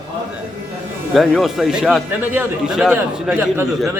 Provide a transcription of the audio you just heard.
Ben yoksa inşaat, Mehmet abi, Mehmet abi, inşaat içine bir dakika dur. girmeyeceğim.